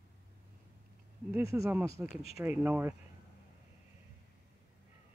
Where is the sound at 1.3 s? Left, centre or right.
Centre.